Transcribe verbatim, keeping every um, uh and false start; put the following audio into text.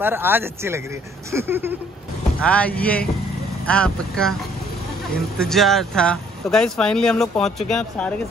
पर आज अच्छी लग रही है। आइए, आपका इंतजार था। तो गाइस फाइनली हम लोग पहुंच चुके हैं। अब सारे के।